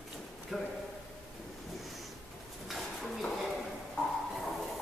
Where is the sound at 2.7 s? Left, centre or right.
Centre.